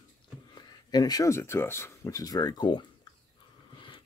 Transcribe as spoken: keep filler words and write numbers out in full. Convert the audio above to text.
And it shows it to us, which is very cool.